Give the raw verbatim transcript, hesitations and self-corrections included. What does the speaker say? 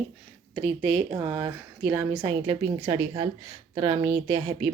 तर इथे तिला आम्ही सांगितलं पिंक साडी घाल. तर आम्ही इथे हॅपी.